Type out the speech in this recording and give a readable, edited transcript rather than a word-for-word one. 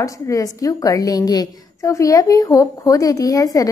Rescue कर लेंगे। Sophia भी होप खो देती है।